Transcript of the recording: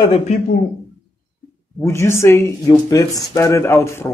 Are the people would you say your bets started out from?